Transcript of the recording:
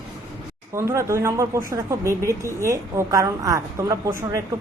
বন্ধুরা, 2 নম্বর প্রশ্ন দেখো, বিবৃতি এ ও কারণ আর। তোমরা প্রশ্নটা একটু